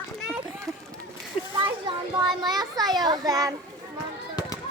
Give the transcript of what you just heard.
Ben jandarmaya sayıldım.